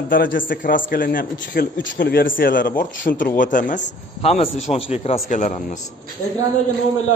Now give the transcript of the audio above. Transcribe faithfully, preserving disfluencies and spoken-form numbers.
Darajasida kraskalarni ham ikki xil, uch xil versiyalari bor, tushuntirib o'tamiz. Hammasi ishonchli kraskalarimiz. Ekrandagi nomerlar.